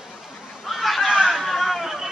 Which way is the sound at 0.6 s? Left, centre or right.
Centre.